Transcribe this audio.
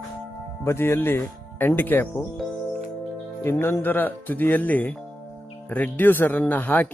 ಬದಿಯಲ್ಲಿ end cap, ಇನ್ನೊಂದರ ತುದಿಯಲ್ಲಿ ರೆಡ್ಯೂಸರನ್ನು ಹಾಕಿ.